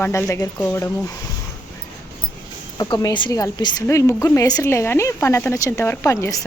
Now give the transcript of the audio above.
బండల దగ్గరకు పోవడము. ఒక మేస్త్రి కల్పిస్తుండు. వీళ్ళు ముగ్గురు మేస్త్రీలే కానీ పని అతను వచ్చేంత వరకు పని చేస్తారు.